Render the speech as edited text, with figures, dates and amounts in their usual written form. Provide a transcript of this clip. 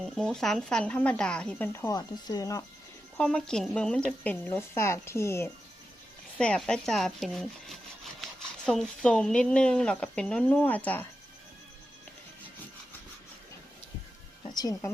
หมูสามชั้นธรรมดาที่เพิ่นทอดซื่อๆเนาะพอมากินเบิ่งมันจะเป็นรสชาติที่ แซ่บอะจ้าเป็น ส้มๆนิดนึงแล้วก็เป็นนัวๆจ้ะ ชิ้นประ